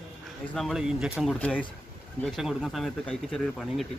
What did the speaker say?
Guys, നമ്മൾ ഈ injection കൊടുത്തു. ഗൈസ്, ഇഞ്ചക്ഷൻ കൊടുക്കുന്ന സമയത്ത് കൈക്ക് ചെറിയൊരു പണിയും കിട്ടി.